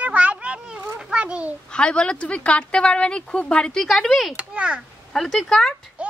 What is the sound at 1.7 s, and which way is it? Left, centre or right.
A woman's voice, centre.